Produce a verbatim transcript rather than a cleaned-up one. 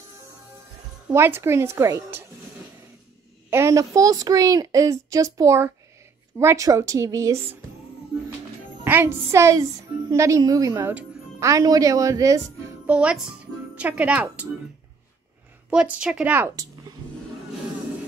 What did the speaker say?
Widescreen is great. And the full screen is just for retro T Vs. And it says Nutty Movie Mode. I have no idea what it is, but let's check it out. Let's check it out.